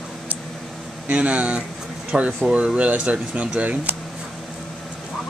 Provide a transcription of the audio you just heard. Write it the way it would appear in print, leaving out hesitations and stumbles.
And target for Red Eyes Darkness Metal Dragon.